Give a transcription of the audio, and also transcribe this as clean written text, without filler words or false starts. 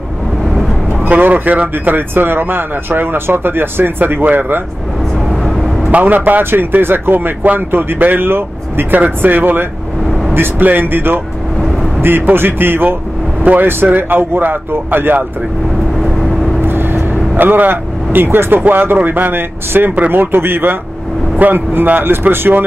coloro che erano di tradizione romana, cioè una sorta di assenza di guerra, ma una pace intesa come quanto di bello, di carezzevole, di splendido, di positivo può essere augurato agli altri. Allora, in questo quadro rimane sempre molto viva l'espressione.